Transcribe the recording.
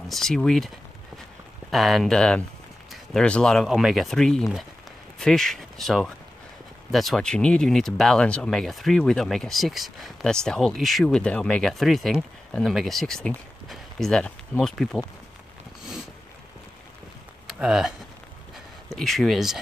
Seaweed, and there is a lot of omega-3 in fish, so that's what you need. You need to balance omega-3 with omega-6. That's the whole issue with the omega-3 thing and omega-6 thing, is that most people, the issue is